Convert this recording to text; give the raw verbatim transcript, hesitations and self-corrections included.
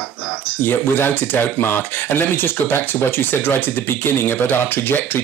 That. Yeah, without a doubt, Mark. And let me just go back to what you said right at the beginning about our trajectory.